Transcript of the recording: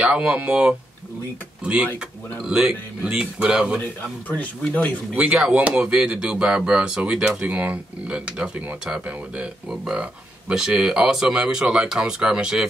Y'all want more? Leak, like, whatever. Leak, whatever. I'm pretty sure we know he from. We got one more vid to do by bro, so we definitely gonna tap in with that with bro. But shit, also man, we sure like, comment, subscribe, and share.